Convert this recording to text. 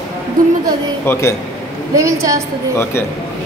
దున్నుతుంది. Okay. Level చేస్తుంది. Okay.